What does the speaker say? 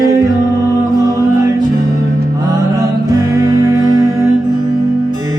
영원할 줄 알았네.